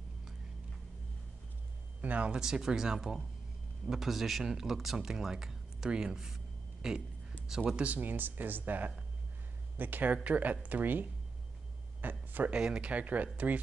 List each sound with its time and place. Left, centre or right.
2.0 s speech: right; by 7.8 s centre
7.8 s speech: right
12.0 s a sound: right
12.5 s speech: centre